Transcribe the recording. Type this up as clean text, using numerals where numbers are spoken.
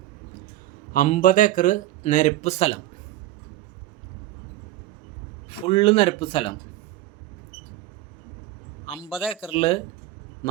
50 acre നിരപ്പ് സ്ഥലം, full നിരപ്പ് സ്ഥലം. 50 ഏക്കറിൽ.